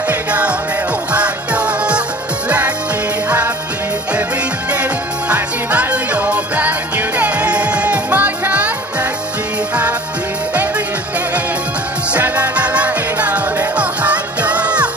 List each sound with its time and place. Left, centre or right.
0.1 s music: centre
3.3 s music: right
4.6 s music: right
12.1 s music: centre